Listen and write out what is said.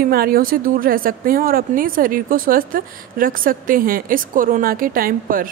बीमारियों से दूर रह सकते हैं और अपने शरीर को स्वस्थ रख सकते हैं इस कोरोना के टाइम पर।